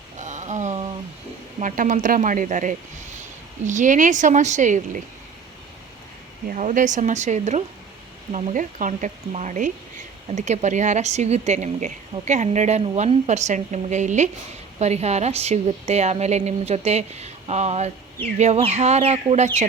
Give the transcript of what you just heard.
ಮಾಟ ಮಂತ್ರ ಮಾಡಿದ್ದಾರೆ, ಏನೇ ಸಮಸ್ಯೆ ಇರಲಿ, ಯಾವುದೇ ಸಮಸ್ಯೆ ಇದ್ದರೂ ನಮಗೆ ಕಾಂಟ್ಯಾಕ್ಟ್ ಮಾಡಿ, ಅದಕ್ಕೆ ಪರಿಹಾರ ಸಿಗುತ್ತೆ ನಿಮಗೆ. ಓಕೆ, 101% ನಿಮಗೆ ಇಲ್ಲಿ ಪರಿಹಾರ ಸಿಗುತ್ತೆ. ಆಮೇಲೆ ನಿಮ್ಮ ಜೊತೆ ವ್ಯವಹಾರ ಕೂಡ.